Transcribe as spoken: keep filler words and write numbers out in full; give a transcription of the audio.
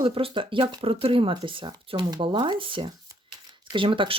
Просто як протриматися в цьому балансі, скажімо так.